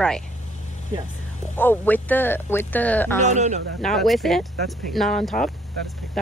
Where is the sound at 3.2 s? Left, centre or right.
Right.